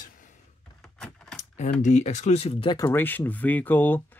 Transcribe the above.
And the exclusive decoration vehicle.